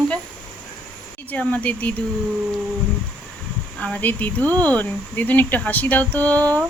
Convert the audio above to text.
এই যে আমাদের দিদুন, আমাদের দিদুন, দিদুন একটু হাসি দাও তো।